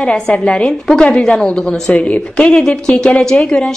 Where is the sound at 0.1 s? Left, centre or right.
Left.